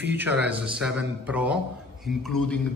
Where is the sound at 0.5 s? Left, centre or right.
Centre.